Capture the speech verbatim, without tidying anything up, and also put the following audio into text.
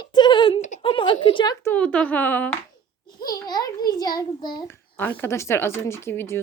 Yaptın? Ama akacaktı o daha. Akacaktı. Arkadaşlar, az önceki video.